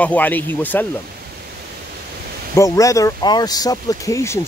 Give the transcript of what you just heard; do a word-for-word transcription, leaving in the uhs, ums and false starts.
Alaihi Wasallam. But rather our supplications.